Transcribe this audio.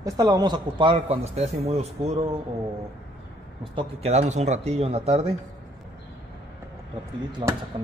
Esta la vamos a ocupar cuando esté así muy oscuro o nos toque quedarnos un ratillo en la tarde. Rapidito la vamos a cambiar.